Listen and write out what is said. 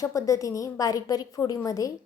अशा पद्धतीने बारीक बारीक फोडीमध्ये.